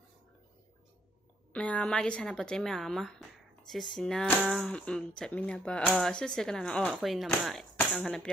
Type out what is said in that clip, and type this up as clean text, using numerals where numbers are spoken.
ꯃꯌꯥꯝ ꯃꯥꯒꯤ ꯁꯥꯟꯅꯄꯣꯠ ꯆꯩ ꯃꯌꯥꯝ ꯑꯃ꯫ ꯁꯤꯁꯤꯅ ꯆꯠꯃꯤꯟꯅꯕ, ꯁꯤꯁꯦ ꯀꯅꯥꯅꯣ? ꯑꯣ, ꯑꯩꯈꯣꯏ ꯏꯅꯝꯃ ꯅꯪ ꯍꯥꯟꯅ꯫